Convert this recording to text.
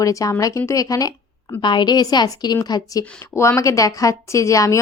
করেছে। আমরা কিন্তু এখানে বাইরে এসে আইসক্রিম খাচ্ছি। ও আমাকে দেখাচ্ছে যে আমিও।